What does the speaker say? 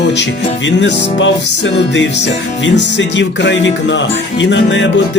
Ночі він не спав, все нудився, він сидів край вікна і на небо.